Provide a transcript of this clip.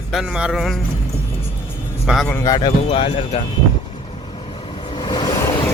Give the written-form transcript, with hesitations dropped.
Turn मारून मागून गाड्या बघू आल्यात का.